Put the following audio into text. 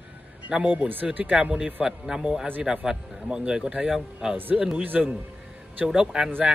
Nam mô Bổn Sư Thích Ca Mâu Ni Phật, Nam mô A Di Đà Phật. Mọi người có thấy không? Ở giữa núi rừng Châu Đốc, An Giang.